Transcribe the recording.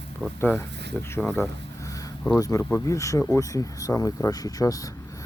Проте, якщо треба розмір побільше, осінь — найкращий час.